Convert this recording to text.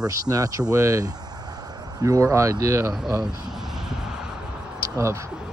Snatch away your idea of